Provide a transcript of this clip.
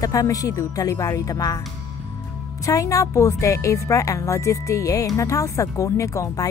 တစ်ဖက်မရှိသူ delivery သမား။ China Postal Express and Logistics ရဲ့2019နှစ်ကုန်ပိုင်